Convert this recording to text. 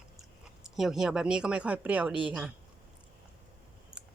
เหี่ยวๆแบบนี้ก็ไม่ค่อยเปรี้ยวดีค่ะ